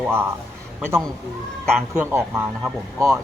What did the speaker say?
ไม่ต้องกางเครื่องออกมานะครับผมก็